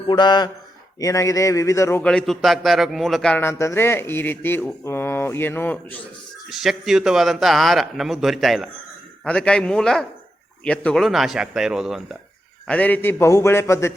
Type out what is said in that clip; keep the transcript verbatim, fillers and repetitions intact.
ಕೂಡ ಏನಾಗಿದೆ, ವಿವಿಧ ರೋಗಗಳಿಗೆ ತುತ್ತಾಗ್ತಾ ಇರೋಕ್ಕೆ ಮೂಲ ಕಾರಣ ಅಂತಂದರೆ ಈ ರೀತಿ ಆ, ಏನು ಶಕ್ತಿಯುತವಾದಂಥ ಆಹಾರ ನಮಗೆ ದೊರಿತಾ ಇಲ್ಲ. ಅದಕ್ಕಾಗಿ ಮೂಲ ಎತ್ತುಗಳು ನಾಶ ಆಗ್ತಾ ಇರೋದು ಅಂತ. ಅದೇ ರೀತಿ ಬಹುಬೆಳೆ ಪದ್ಧತಿ.